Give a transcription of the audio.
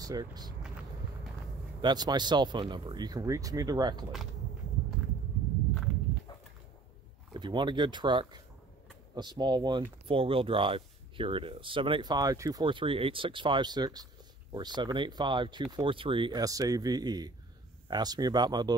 6. That's my cell phone number. You can reach me directly. If you want a good truck, a small one, four-wheel drive, here it is. 785-243-8656 or 785-243-SAVE. Ask me about my little